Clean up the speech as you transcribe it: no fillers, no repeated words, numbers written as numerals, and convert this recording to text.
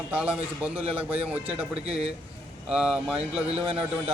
తాళం వేసి బంధువులు ఇళ్ళకి భయం వచ్చేటప్పటికి మా ఇంట్లో విలువైనటువంటి.